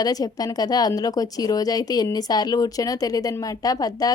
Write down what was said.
చెప్పాను కదా, అందులోకి వచ్చి ఈ రోజు అయితే ఎన్నిసార్లు ఊడ్చానో తెలియదు అనమాట. పద్దా.